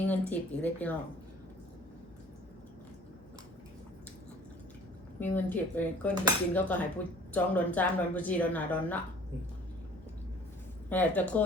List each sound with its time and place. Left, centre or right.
0.1 s cutlery: centre
5.2 s cutlery: centre
10.8 s cutlery: centre